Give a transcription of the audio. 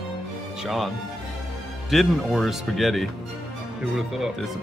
Sean didn't order spaghetti. Who would have thought?